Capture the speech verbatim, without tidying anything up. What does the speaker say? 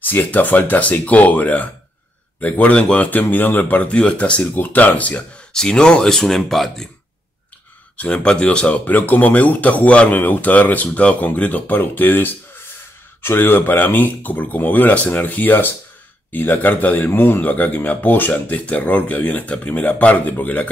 Si esta falta se cobra. Recuerden cuando estén mirando el partido esta circunstancia. Si no, es un empate. Es un empate dos a dos. Pero como me gusta jugarme, me gusta dar resultados concretos para ustedes, yo le digo que para mí, como, como veo las energías y la carta del mundo acá que me apoya ante este error que había en esta primera parte, porque la